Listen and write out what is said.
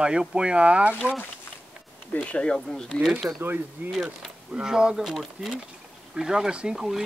Aí eu ponho a água. Deixa aí alguns dias. Deixa 2 dias e joga. Curtir. E joga 5 litros.